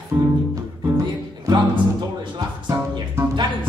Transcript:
Für die Bürgerwehr ein ganz toller Schlag saniert. Dann.